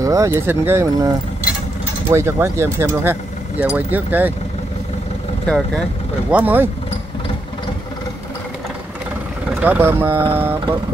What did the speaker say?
Rửa vệ sinh cái mình quay cho các bác chị em xem luôn ha. Giờ quay trước cái sơ cái quá mới. Rồi có bơm.